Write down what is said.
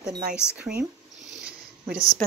The nice cream. We just spin.